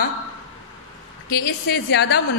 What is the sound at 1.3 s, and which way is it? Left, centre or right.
Speech, left.